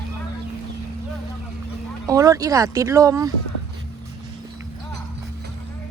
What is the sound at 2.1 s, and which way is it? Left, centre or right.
Speech, centre.